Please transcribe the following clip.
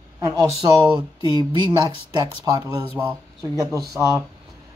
And also the VMAX decks popular as well. So you get those.